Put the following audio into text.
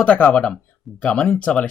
కావడం గమనించవలసి.